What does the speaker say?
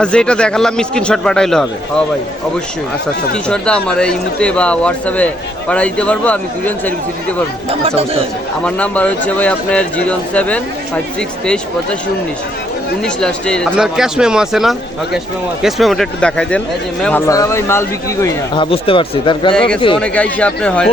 যেটা দেখালাম স্ক্রিনশট পাঠাইলে হবে। হ্যাঁ ভাই, অবশ্যই। আচ্ছা, স্ক্রিনশট দা আমার এই ইমুতে বা হোয়াটসঅ্যাপে পাঠিয়ে দিতে পারবো, আমি কুরিয়ার সার্ভিসে দিতে পারবো। আচ্ছা, বুঝতে পারছি। আমার নাম্বার হচ্ছে ভাই আপনার 01756238519 19 লাস্টে। আপনার ক্যাশ মেমো আছে না? হ্যাঁ, ক্যাশ মেমো আছে। ক্যাশ মেমোটা একটু দেখাই দেন। এই যে মেমো ছাড়া ভাই মাল বিক্রি করি না। হ্যাঁ, বুঝতে পারছি। তার কারণ দেখা গেছে কি অনেক আইসে আপনার হয়।